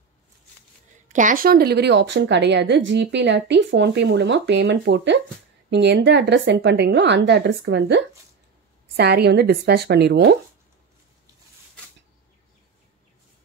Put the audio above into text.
Cash on delivery option கிடையாது. GPay இல்லாட்டி PhonePe மூலமாக பேமெண்ட் போட்டு நீங்கள் எந்த அட்ரஸ் சென்ட் பண்ணுறீங்களோ அந்த அட்ரஸ்க்கு வந்து சாரியை வந்து டிஸ்பேச் பண்ணிடுவோம்.